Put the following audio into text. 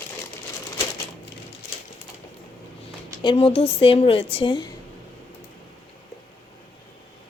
এর মধ্যেও সেম রয়েছে।